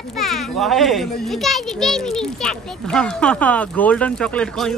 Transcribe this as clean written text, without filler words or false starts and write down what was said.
Why? Because you gave me these chocolate. Golden chocolate coin.